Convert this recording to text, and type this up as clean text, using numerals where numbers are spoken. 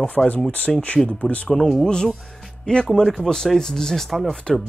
Não faz muito sentido, por isso que eu não uso. E recomendo que vocês desinstalem o Afterburner.